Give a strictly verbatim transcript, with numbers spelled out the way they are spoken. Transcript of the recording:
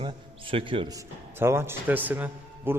Söküyoruz. Tavan çıtasını.